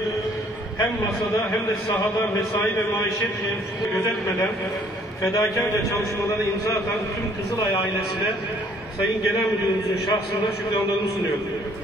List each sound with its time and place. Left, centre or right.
5.2 s a man's voice: left